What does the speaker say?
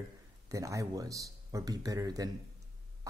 Than I was, or be better than